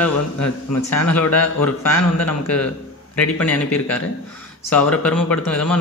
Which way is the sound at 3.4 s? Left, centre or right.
Centre.